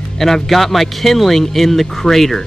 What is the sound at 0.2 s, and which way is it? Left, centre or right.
Speech, centre.